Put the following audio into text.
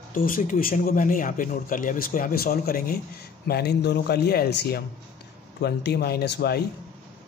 तो उस इक्वेशन को मैंने यहाँ पे नोट कर लिया। अब इसको यहाँ पे सॉल्व करेंगे। मैंने इन दोनों का लिया LCM, 20 minus Y।